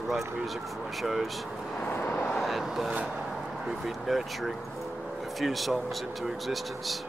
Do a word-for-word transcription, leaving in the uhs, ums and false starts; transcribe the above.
Write music for my shows, and uh, we've been nurturing a few songs into existence.